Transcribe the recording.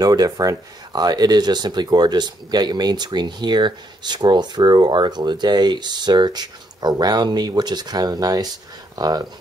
No different. It is just simply gorgeous. You got your main screen here, scroll through, article of the day, search, around me, which is kind of nice.